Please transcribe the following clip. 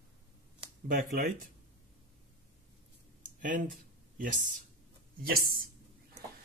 Backlight. And yes. Yes!